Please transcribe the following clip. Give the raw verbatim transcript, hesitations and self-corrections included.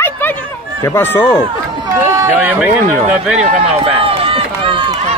¿Qué pasó? Yo, you're making the, the video come out bad.